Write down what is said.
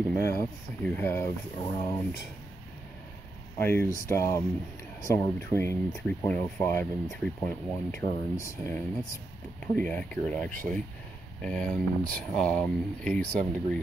The math, you have around, I used somewhere between 3.05 and 3.1 turns, and that's pretty accurate actually. And 87 degrees.